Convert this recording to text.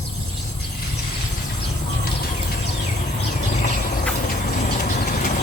(no speech)